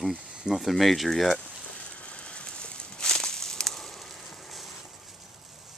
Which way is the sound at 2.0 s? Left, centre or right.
Left.